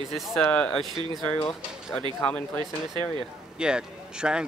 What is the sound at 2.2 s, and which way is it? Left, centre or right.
Speech, centre.